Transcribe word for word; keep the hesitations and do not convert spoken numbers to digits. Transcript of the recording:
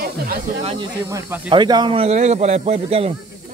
Hace un año hicimos el pasito. Ahorita vamos a hacer eso para después explicarlo.